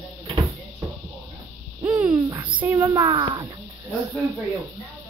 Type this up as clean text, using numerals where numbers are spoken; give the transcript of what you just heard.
See my man. No food for you.